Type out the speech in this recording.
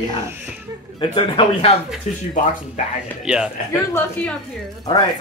And so now we have tissue box with bag in it. Yeah. You're lucky I'm here. All right.